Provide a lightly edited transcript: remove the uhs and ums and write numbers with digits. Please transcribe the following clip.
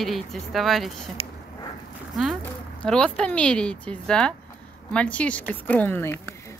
Меряетесь, товарищи? М? Ростом меряетесь, да? Мальчишки скромные.